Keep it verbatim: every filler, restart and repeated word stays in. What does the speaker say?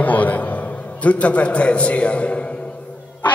Amore. Tutta per te, sia.